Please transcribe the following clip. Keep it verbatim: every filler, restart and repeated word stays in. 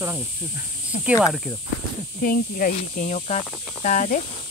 湿気はあるけど。天気がいいけんよかったです。